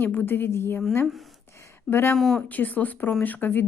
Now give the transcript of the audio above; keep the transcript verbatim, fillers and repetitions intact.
Буде від'ємне. Беремо число з проміжка від